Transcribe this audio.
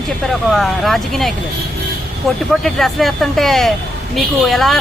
చెప్పారు ఒక రాజకీయ నాయకులు. పొట్టి పొట్టి డ్రెస్సులు వేస్తుంటే మీకు ఎలా